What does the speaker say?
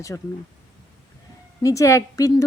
জন্য। নিজে এক বিন্দু।